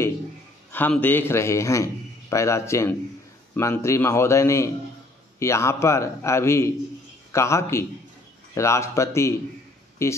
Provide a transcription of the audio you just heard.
हम देख रहे हैं। Para change. मंत्री महोदय ने यहाँ पर अभी कहा कि राष्ट्रपति इस।